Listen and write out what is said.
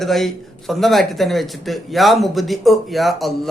കൈ സ്വന്തം വയറ്റിൽ തന്നെ വെച്ചിട്ട് യാ മുബ്ദിഉ യാ അല്ലാ.